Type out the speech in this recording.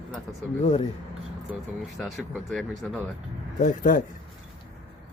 Lata sobie. Góry. To musi na szybko, to jak być na dole. Tak.